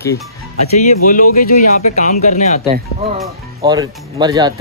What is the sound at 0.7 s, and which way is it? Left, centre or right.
Speech, left.